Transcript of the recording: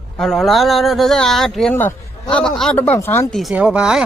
હાલો હાલો હાલો હાલો, આ ટ્રેનમાં આ ડબ્બામાં શાંતિ છે હો ભાઈ.